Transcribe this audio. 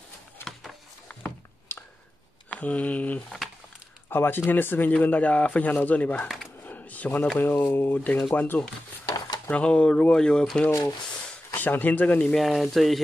好吧，今天的视频就跟大家分享到这里吧。喜欢的朋友点个关注，然后如果有朋友想听这个里面这一些。